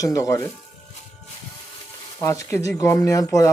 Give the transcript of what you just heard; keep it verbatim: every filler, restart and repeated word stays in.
পছন্দ করে। পাঁচ কেজি গম নেওয়ার পর।